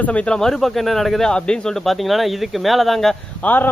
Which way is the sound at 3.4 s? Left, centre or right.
Left.